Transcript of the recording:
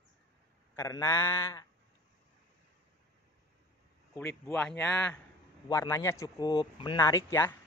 Karena kulit buahnya warnanya cukup menarik ya.